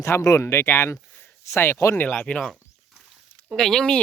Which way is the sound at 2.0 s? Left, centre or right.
Centre.